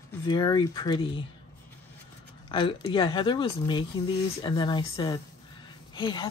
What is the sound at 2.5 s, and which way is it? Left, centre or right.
Speech, centre.